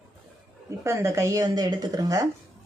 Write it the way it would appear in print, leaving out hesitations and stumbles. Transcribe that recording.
இப்போ இந்த கையை வந்து எடுத்துக்கிறோங்க.